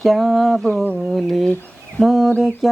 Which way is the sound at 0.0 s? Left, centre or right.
Centre.